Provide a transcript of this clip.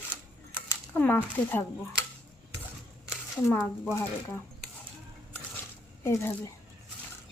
মাখতে থাকবো, মাখবো হালকা এইভাবে।